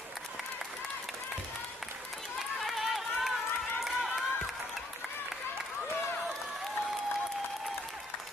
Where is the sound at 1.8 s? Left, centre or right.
Centre.